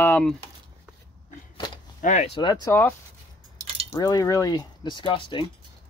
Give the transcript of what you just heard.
All right, so that's off. Really, really disgusting.